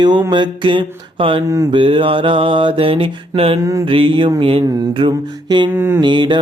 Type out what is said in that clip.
உமக்கு அன்பு ஆராதனை நன்றியும் என்றும் என்னிடம்.